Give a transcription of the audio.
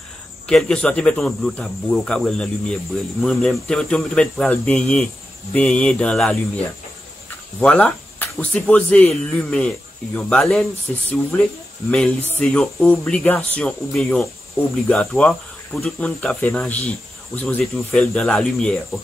Kèlkeswa, te mèt yon dlo t ap bwè, ou ka bwè l nan limyè, bwè li. Mwen menm, te mèt pral benyen, benyen dans la lumière. Vwala, ou sipoze limen yon balèn, se si ou vle, men li se yon obligasyon oubyen yon obligatwa pou tout moun k ap fè maji. Ou sipoze toujou fè l dans la lumière, ok.